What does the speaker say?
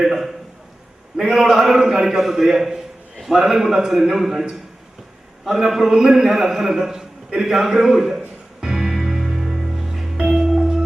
നിങ്ങളോട് ആരോടും കാണിക്കാത്ത ദയ മരണം കൊണ്ട് അച്ഛൻ എന്നോട് കാണിച്ചു. അതിനപ്പുറം ഒന്നിനും ഞാൻ അർഹനല്ല, എനിക്ക് ആഗ്രഹവുമില്ല.